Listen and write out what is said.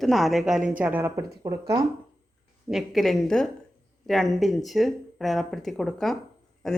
4.25 inch അടയാളപ്പെടുത്തി കൊടുക്കാം. Neck length 2 inch അടയാളപ്പെടുത്തി കൊടുക്കാം.